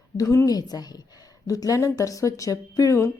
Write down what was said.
धुवून घ्यायचं आहे. धुतल्यानंतर स्वच्छ पिळून.